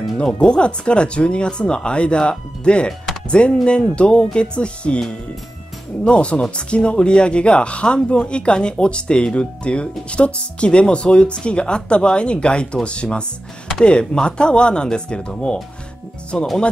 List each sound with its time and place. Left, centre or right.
0.2 s speech: left
6.0 s speech: left
16.3 s speech: centre